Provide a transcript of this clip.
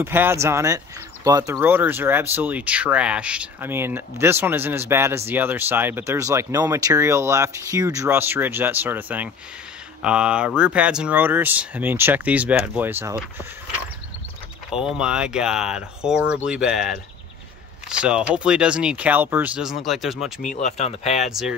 Pads on it, but the rotors are absolutely trashed. I mean, this one isn't as bad as the other side, but there's like no material left, huge rust ridge, that sort of thing. Rear pads and rotors, I mean, check these bad boys out. Oh my God, horribly bad. So hopefully it doesn't need calipers. Doesn't look like there's much meat left on the pads there.